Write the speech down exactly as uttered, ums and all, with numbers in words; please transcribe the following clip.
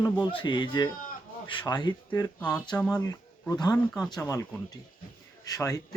বলছি যে সাহিত্যের কাঁচামাল, প্রধান কাঁচামাল কোনটি? সাহিত্যের।